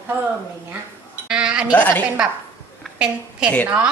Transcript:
เพิ่มอะไรเงี้ยอันนี้ก็จะเป็นแบบเป็นเผ็ดเนาะ